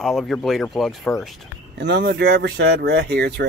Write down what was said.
All of your bleeder plugs first. And on the driver's side right here, it's right